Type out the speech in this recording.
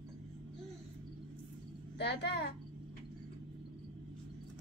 دده.